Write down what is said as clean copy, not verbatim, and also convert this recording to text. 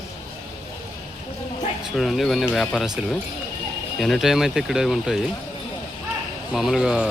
చూడండి, ఇవన్నీ వ్యాపారస్తులు. ఎనీ టైం అయితే ఇక్కడే ఉంటాయి మామూలుగా.